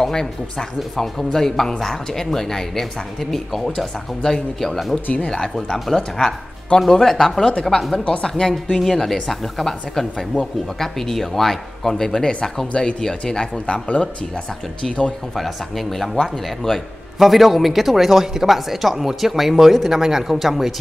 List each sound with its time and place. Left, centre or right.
0.0 s speech: centre
8.0 s speech: left
13.8 s speech: left
15.3 s a man's voice: centre
19.9 s speech: centre